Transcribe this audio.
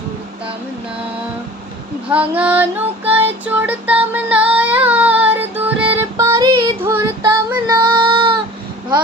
চড়তাম না, ভাঙা নৌকায় চড়তাম না, আর দূরের পাড়ি ধরতাম না।